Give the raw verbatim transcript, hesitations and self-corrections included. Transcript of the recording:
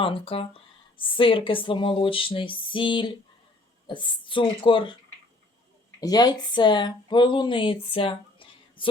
Сир кисломолочний, сіль, цукор, яйце, полуниця.